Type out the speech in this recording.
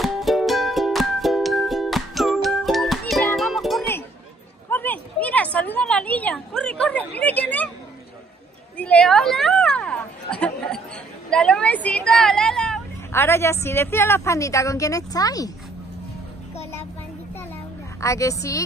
Mira, vamos, corre, corre, mira, saluda a la Lilla, corre, corre, mira quién es. Dile hola. Dale un besito, hola Laura. Ahora ya sí, decid a las panditas, ¿con quién estáis? Con la pandita Laura. ¿A que sí?